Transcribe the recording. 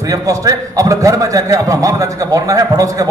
Free of cost है। अपने घर में जाके अपना माँ पिताजी का बोलना है, पड़ोसी का।